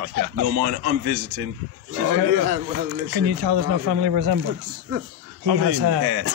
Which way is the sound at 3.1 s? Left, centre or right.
Right.